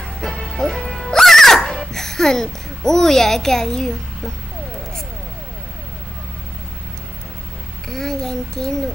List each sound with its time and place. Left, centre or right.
0.4 s music: centre
0.8 s music: centre
1.1 s music: centre
1.9 s a child's voice: centre
7.9 s a child's voice: centre